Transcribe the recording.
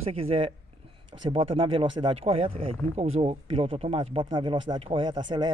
Você quiser, você bota na velocidade correta, nunca usou piloto automático, bota na velocidade correta, acelera.